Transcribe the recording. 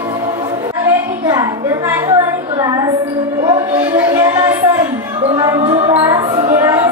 3 dengan wali kelas Umi Yuliana Sari dengan jumlah 9.